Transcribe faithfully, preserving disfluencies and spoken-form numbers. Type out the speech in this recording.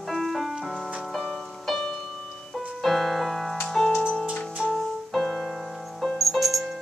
(no speech)